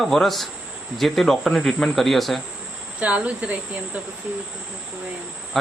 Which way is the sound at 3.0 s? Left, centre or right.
Centre.